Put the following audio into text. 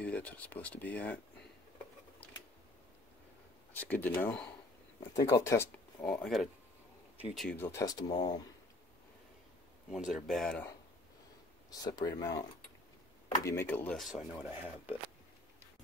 That's what it's supposed to be at. That's good to know. I think I'll test all, I got a few tubes. I'll test them all. The ones that are bad, I'll separate them out. Maybe make a list so I know what I have. But.